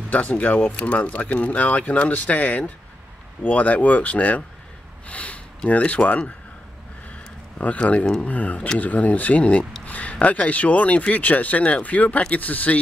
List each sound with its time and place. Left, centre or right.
0.1 s speech: left
7.5 s speech: left